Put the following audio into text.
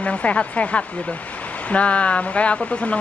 Yang sehat-sehat gitu. Nah, makanya aku tuh seneng.